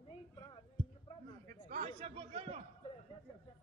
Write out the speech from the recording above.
Nem pra nada. Aí chegou, ganhou.